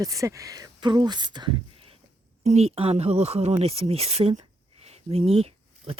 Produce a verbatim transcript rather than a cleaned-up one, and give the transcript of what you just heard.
Це просто мій ангел-охоронець, мій син мені.